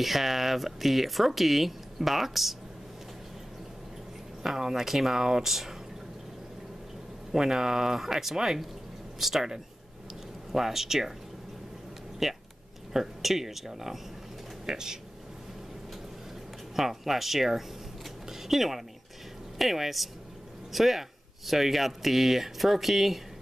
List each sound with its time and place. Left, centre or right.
0.0 s speech: centre
4.6 s speech: centre
7.3 s speech: centre
12.2 s speech: centre
14.7 s speech: right
16.7 s speech: centre